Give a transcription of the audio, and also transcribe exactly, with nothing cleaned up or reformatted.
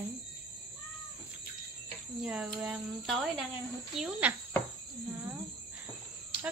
Giờ tối đang ăn hủ tiếu nè. Đó.